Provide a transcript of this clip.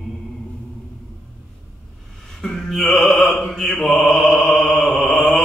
Нет, не.